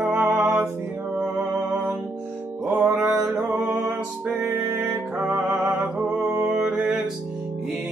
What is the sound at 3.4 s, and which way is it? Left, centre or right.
Music, right.